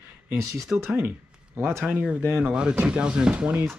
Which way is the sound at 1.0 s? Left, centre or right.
Right.